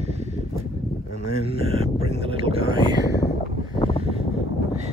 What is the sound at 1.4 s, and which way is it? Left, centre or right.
Speech, centre.